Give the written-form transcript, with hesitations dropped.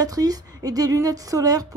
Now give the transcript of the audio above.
Et des lunettes solaires.